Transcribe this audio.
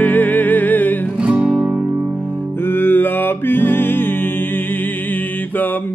La vida.